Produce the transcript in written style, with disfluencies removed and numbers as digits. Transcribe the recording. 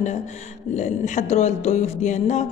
نحضروها للضيوف ديالنا.